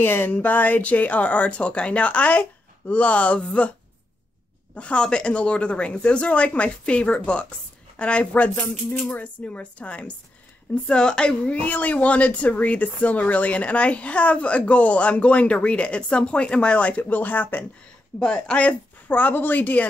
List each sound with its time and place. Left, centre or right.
0.0 s speech: left
0.3 s speech: left
4.7 s speech: left
18.2 s speech: left